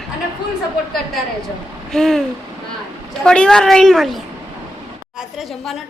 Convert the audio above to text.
અને full support કરતા રહેજો. હા. થોડી વાર રહીને મળીએ. રાત્રે જમવાનો.